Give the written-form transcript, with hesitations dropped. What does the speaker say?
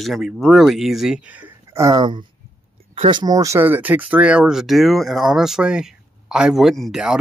Is going to be really easy. Chris Moore said it takes 3 hours to do, and honestly, I wouldn't doubt